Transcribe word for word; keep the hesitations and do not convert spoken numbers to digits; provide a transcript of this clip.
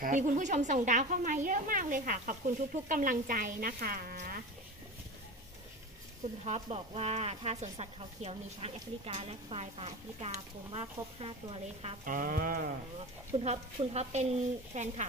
มีคุณผู้ชมส่งดาวเข้ามาเยอะมากเลยค่ะ ขอบคุณทุก ๆกำลังใจนะคะ คุณท็อปบอกว่าถ้าสวนสัตว์เขาเขียวมีช้างแอฟริกาและควายป่าแอฟริกา ผมว่าครบ ห้า ตัวเลยครับ อ่า คุณท็อปคุณท็อปเป็นแฟนคลับ